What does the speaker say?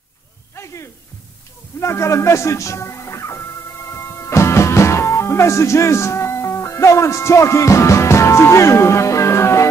Thank you. We've now got a message. The message is, no one's talking to you.